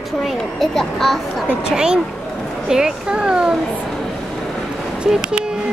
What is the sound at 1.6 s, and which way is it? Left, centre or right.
Speech, centre.